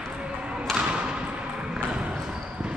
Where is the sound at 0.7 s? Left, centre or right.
Centre.